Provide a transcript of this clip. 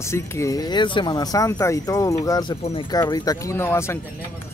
Así que es Semana Santa y todo lugar se pone caro. Ahorita aquí no vas a...